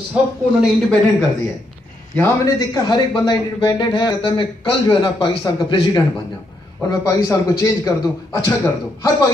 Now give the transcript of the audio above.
सबको उन्होंने इंडिपेंडेंट कर दिया है। यहाँ मैंने देखा हर एक बंदा इंडिपेंडेंट है, कहता है मैं कल जो है ना पाकिस्तान का प्रेसिडेंट बन जाऊँ और मैं पाकिस्तान को चेंज कर दूँ, अच्छा कर दूँ। हर।